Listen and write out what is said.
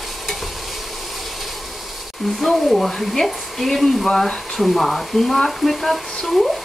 So, jetzt geben wir Tomatenmark mit dazu.